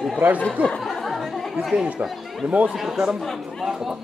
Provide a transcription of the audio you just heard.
Оправиш звука. И тези неща. Не мога да си прекарам. Опа.